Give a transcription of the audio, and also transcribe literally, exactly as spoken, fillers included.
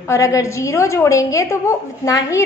और अगर जीरो जोड़ेंगे तो वो उतना ही।